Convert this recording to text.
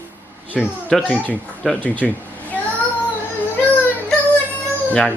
ชึงเจ้าชึงชึงเจ้าชึงชึง อยาก